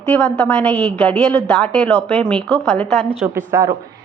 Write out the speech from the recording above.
శక్తివంతమైన ఈ గడియలు దాటేలోపే మీకు ఫలితాన్ని చూపిస్తారు.